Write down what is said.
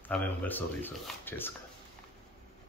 Aveva un bel sorriso, Cesca.